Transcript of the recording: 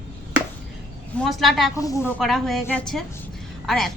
মশলাটা এখন গুঁড়ো করা হয়ে গেছে। আর এত